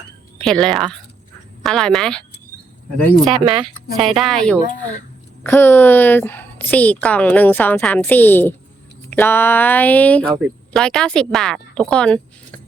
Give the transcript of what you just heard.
เผ็ดเลยเหรอ อร่อยไหม ได้อยู่ แซ่บไหมใช้ได้อยู่ คือสี่กล่องหนึ่งสองสามสี่ร้อย 90 190 บาท ทุกคน